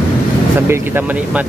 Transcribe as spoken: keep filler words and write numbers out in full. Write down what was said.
Sambil kita menikmati.